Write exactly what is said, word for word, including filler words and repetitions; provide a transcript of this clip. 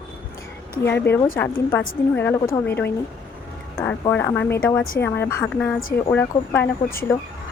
কি আর বেরোবো, চার দিন পাঁচ দিন হয়ে গেল কোথাও বেরোয়নি। তারপর আমার মেয়েটাও আছে, আমার ভাগনা আছে, ওরা খুব বায়না করছিল।